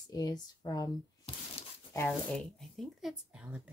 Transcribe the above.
Is from LA. I think that's Alabama.